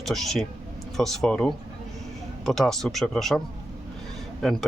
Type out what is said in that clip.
Zawartości fosforu, potasu, przepraszam. NP.